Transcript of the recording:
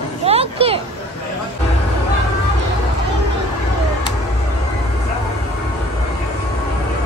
Thank you.